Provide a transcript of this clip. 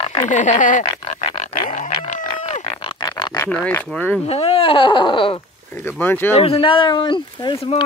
It's nice worm. Oh. There's a bunch of them. There's another one. There's more.